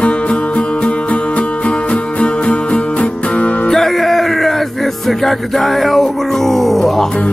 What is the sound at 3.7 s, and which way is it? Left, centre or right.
Music, centre.